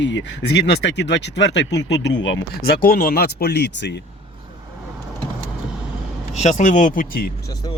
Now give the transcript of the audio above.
Згідно статті 24 пункту 2 закону о Нацполіції. Щасливого путі. Щасливо.